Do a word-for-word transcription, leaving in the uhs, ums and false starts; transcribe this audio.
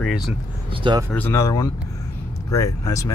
Trees and stuff. There's another one. Great, nice.